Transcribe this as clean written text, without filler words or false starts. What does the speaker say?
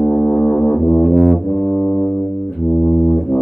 (no speech)